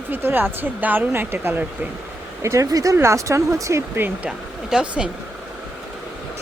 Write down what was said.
ভিতরে আছে দারুণ একটা কালার প্রিন্ট। এটার ভিতর লাস্ট ওয়ান হচ্ছে এই প্রিন্টটা, এটাও সেম।